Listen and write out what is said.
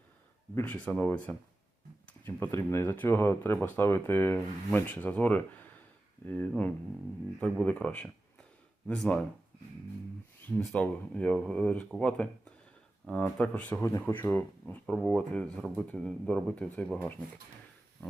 Більше становиться, чим потрібно. І за цього треба ставити менші зазори. І, ну, так буде краще. Не знаю. Не став я ризикувати. А також сьогодні хочу спробувати доробити цей багажник.